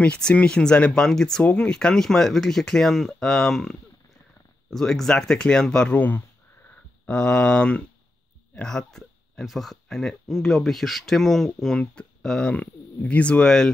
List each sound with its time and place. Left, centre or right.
0.0 s speech: centre
5.9 s speech: left
7.1 s speech: centre
12.5 s speech: left